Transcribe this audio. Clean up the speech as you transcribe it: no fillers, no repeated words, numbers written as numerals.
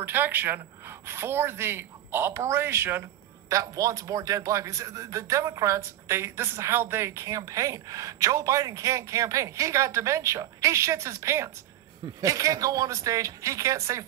Protection for the operation that wants more dead black people. The Democrats, this is how they campaign. Joe Biden can't campaign. He got dementia. He shits his pants. He can't go on a stage. He can't say